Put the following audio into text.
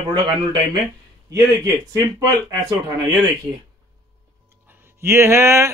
Product आने वाले time में। ये देखिए सिंपल ऐसे उठाना, ये देखिए ये है।